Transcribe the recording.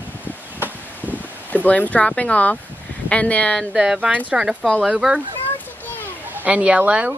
The bloom's dropping off. And then the vine's starting to fall over and yellow.